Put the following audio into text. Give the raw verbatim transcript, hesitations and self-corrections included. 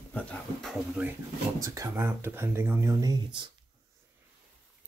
But that would probably want to come out depending on your needs.